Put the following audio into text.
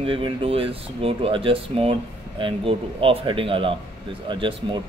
We will do is go to adjust mode and go to off heading alarm. This adjust mode.